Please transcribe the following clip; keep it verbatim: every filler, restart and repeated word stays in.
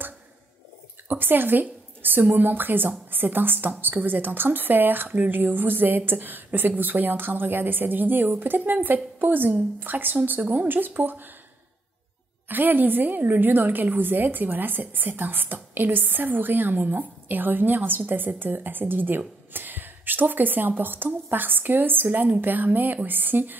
Observez ce moment présent, cet instant, ce que vous êtes en train de faire, le lieu où vous êtes, le fait que vous soyez en train de regarder cette vidéo. Peut-être même faites pause une fraction de seconde juste pour réaliser le lieu dans lequel vous êtes et voilà cet instant. Et le savourer un moment et revenir ensuite à cette, à cette vidéo. Je trouve que c'est important parce que cela nous permet aussi